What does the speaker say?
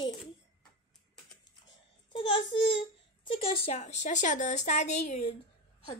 这个是这个小小小的沙丁鱼，很。